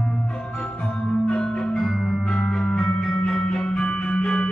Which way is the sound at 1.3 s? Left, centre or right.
Centre.